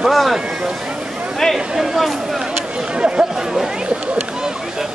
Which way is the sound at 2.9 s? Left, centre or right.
Centre.